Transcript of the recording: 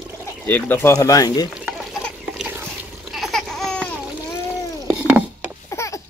एक दफ़ा हिलाएंगे।